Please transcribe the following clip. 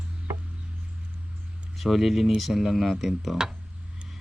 So lilinisan lang natin to.